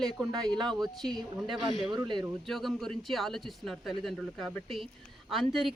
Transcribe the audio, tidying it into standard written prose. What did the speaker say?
లేకుండా ఇలా వచ్చి ఉండే వాళ్ళు ఎవరూ లేరు. ఉద్యోగం గురించి ఆలోచిస్తున్నారు తల్లిదండ్రులు. కాబట్టి అందరికీ.